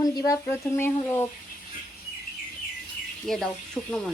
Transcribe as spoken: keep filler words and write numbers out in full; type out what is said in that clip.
দিবা প্রথমে হলো ইয়ে দাও, শুকনো মরিচ।